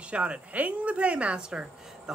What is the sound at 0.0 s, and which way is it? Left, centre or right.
Speech, centre.